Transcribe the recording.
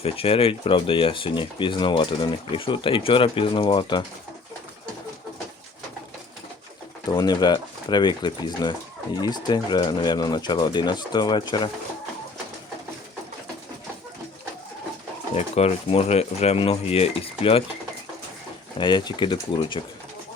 Вечеряють, правда, я сьогодні пізновато до них прийшов, та й вчора пізновато. То вони вже привикли пізно їсти, вже, мабуть, начало 11 вечора. Як кажуть, може, вже многі і сплять, а я тільки до курочок.